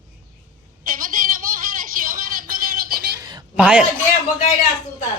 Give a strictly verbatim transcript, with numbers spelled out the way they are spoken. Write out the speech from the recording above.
તે બધાયના બહુ સારા છે, અમારા જ બગાડો તમે. ભાઈ. બે બગાડ્યા તું તારે.